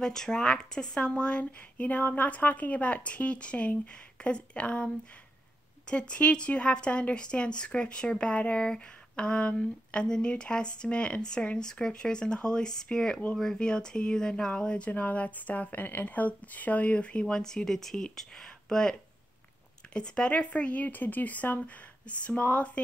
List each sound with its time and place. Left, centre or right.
0.0 s speech: centre; by 22.7 s left